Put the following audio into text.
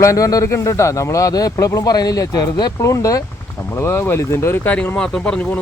Plant വേണ്ടവർക്ക് ഉണ്ട് കേട്ടോ. നമ്മൾ അത് എപ്പോഴും എപ്പോഴും പറയുന്നില്ല, ചെറുത് എപ്പോഴും ഉണ്ട്. നമ്മൾ വലുതിന്റെ ഒരു കാര്യങ്ങൾ മാത്രം പറഞ്ഞു.